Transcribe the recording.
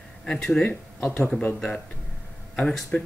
And today I'll talk about that. I'm expecting.